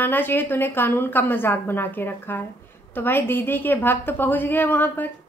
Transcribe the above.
चाहिए, तूने कानून का मजाक बना के रखा है। तो भाई दीदी के भक्त पहुंच गए वहां पर।